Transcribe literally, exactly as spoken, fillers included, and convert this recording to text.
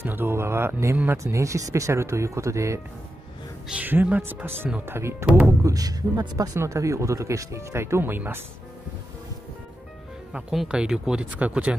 の動画は年末年始スペシャルということで、週末パスの旅、東北週末パスの旅をお届けしていきたいと思います。まあ、今回旅行で使うこちら。